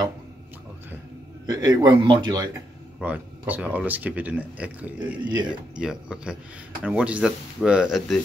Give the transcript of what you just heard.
Okay. It won't modulate. Right. Properly. So I'll just keep it in echo. Yeah. Yeah. Okay. And what is that at the